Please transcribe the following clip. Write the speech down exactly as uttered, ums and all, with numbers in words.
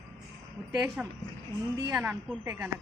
ఉద్దేశం ఉంది అని అనుకుంటే కనుక.